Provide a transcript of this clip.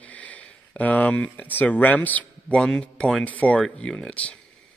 It's a RAMS 1.4 unit.